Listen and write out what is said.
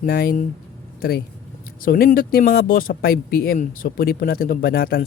9, 3. So nindot ni mga boss sa 5 PM. So pwede po natin itong banatan.